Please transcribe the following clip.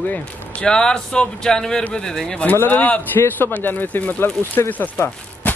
495 रुपए दे देंगे भाई, मतलब 695 से, मतलब उससे भी सस्ता।